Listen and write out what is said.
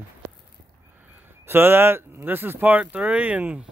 So this is part 3, and